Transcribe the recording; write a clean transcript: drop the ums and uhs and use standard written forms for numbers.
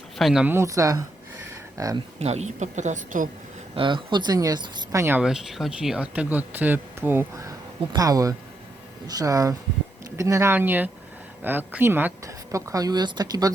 Fajną muzę. No i po prostu chłodzenie jest wspaniałe, jeśli chodzi o tego typu upały, że generalnie klimat w pokoju jest taki bardzo.